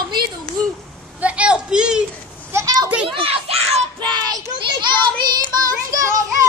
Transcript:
Me the Loop, the LB, the LB, the LB monster.